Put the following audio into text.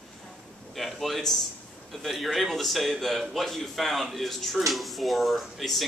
Yeah, well, it's that you're able to say that what you found is true for a single.